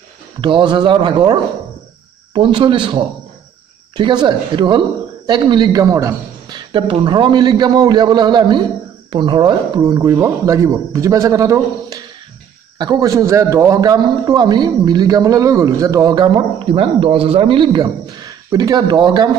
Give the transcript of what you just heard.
10,000 ভাগৰ 4500। ঠিক আছে, এইটো হ'ল 1 মিলিগ্ৰামৰ দাম। এতিয়া 15 মিলিগ্ৰামৰ উলিয়াবলৈ হ'লে আমি 15 পূৰণ কৰিব লাগিব। বুজি পাইছে কথাটো? আকৌ কৈছোঁ যে 10 গ্ৰামটো আমি মিলিগ্ৰামলৈ লৈ গ'লোঁ, যে 10 গ্ৰামত কিমান? 10,000 মিলিগ্ৰাম। গতিকে 10 গ্ৰাম।